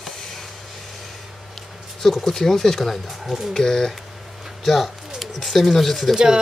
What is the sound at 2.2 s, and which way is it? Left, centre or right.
Speech, centre.